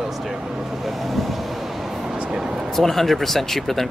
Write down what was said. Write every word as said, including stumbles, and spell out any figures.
Steering wheel a little bit. Just kidding. It's one hundred percent cheaper than.